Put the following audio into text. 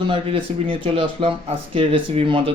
আরেকটি রেসিপি নিয়ে চলে আসলাম। আজকের রেসিপি মজা।